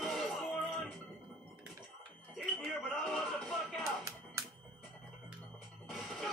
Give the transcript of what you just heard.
What's going on? In here, but I want the fuck out.